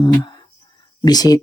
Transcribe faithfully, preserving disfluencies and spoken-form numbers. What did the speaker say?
Bisita.